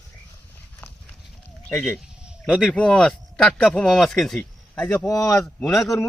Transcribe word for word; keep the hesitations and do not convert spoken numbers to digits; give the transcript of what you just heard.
এই যে নদীর পোমা মাছ, টাটকা পোমা মাছ কিনছি। আজ যে পোমা মাছ ভুনা করবো।